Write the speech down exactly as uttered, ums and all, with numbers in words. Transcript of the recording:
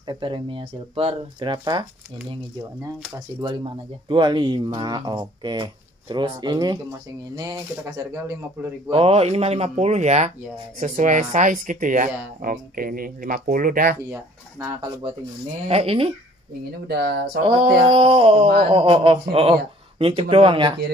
Peperomia silver. Berapa? Ini yang hijaunya kasih dua puluh lima aja. dua puluh lima, hmm. Oke. Terus ini nah, Mickey Mouse yang ini kita kasih harga lima puluh ribuan. Oh, ini mah lima puluh ya. Iya. Sesuai size gitu ya. Iya, oke, ini lima puluh dah. Iya. Nah, kalau buat yang ini, eh ini? Yang ini udah sold out ya. Oh, oh, oh, oh, oh, oh, oh. Ngintip doang ya.